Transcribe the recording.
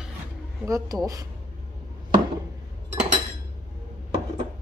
Готов.